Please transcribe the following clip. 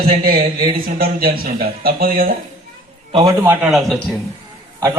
అంటే లేడీస్ ఉంటారు, జెంట్స్ ఉంటారు, తప్పదు కదా, కాబట్టి మాట్లాడాల్సి వచ్చింది. అట్లా.